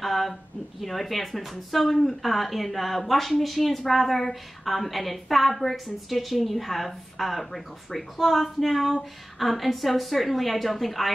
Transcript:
You know, advancements in sewing, in washing machines rather, and in fabrics and stitching. You have wrinkle-free cloth now. And so certainly I don't think